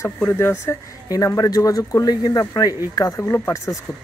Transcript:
করে দেওয়া আছে। এই নাম্বারে যোগাযোগ করলেই কিন্তু আপনারা এই কাঁথাগুলো পারচেস করতে।